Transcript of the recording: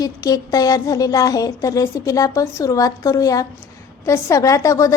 Cake तयार झालेला आहे. तर रेसिपीला आपण सुरुवात करूया. तर सगळ्यात अगोदर